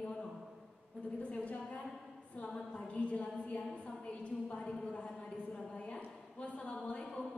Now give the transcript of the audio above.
Untuk itu saya ucapkan selamat pagi jelang siang, sampai jumpa di Kelurahan Made Surabaya. Wassalamualaikum.